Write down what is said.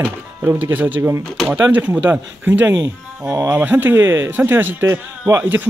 여러분들께서 지금 다른 제품보단 굉장히 아마 선택하실 때 와, 이 제품.